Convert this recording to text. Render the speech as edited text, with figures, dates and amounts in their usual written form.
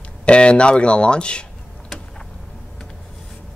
And now we're gonna launch.